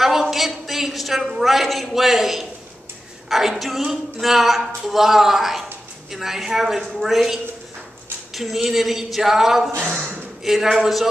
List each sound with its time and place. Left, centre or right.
0.0 s a woman's voice: centre
8.4 s a woman's voice: centre
9.8 s a sound: right
10.4 s a woman's voice: centre